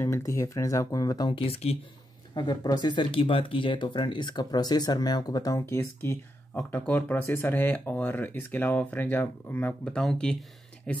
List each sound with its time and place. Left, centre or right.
0.0 s speech: left
2.3 s speech: left
5.6 s speech: left
6.5 s speech: left
9.8 s speech: centre